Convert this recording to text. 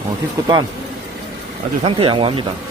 디스크 또한 아주 상태 양호합니다.